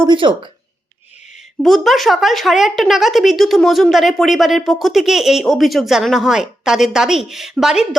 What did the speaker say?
অভিযোগ। বুধবার সকাল 8:30 নাগাদ বিদ্যুৎ মজুমদারের পরিবারের পক্ষ থেকে এই অভিযোগ জানানো হয়। তাদের দাবি, বাড়ির